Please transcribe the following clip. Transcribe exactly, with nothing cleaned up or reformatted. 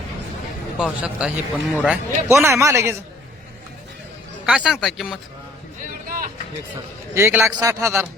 पाहू शकता, हे पण मोर आहे. कोण आहे मालक ह्याचं? काय सांगताय किंमत? एक लाख साठ हजार.